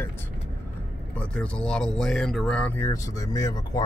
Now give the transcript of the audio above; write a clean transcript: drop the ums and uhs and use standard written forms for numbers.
But there's a lot of land around here, so they may have acquired.